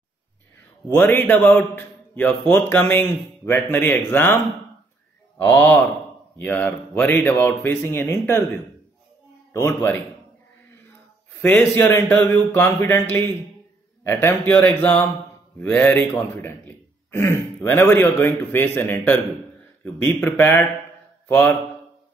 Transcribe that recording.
Worried about your forthcoming veterinary exam or you are worried about facing an interview? Don't worry. Face your interview confidently. Attempt your exam very confidently. Whenever you are going to face an interview, you be prepared for